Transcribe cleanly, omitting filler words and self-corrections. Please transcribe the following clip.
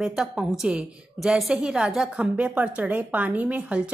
तक पहुंचे। जैसे ही राजा खंबे पर चढ़े, पानी में हलचल।